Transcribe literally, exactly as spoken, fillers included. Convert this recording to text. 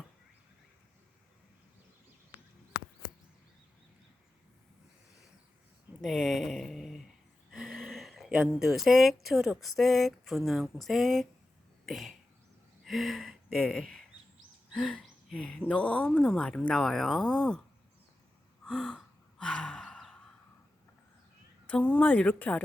네. 연두색, 초록색, 분홍색. 네. 네. 예, 너무너무 아름다워요. 와, 정말 이렇게 아름.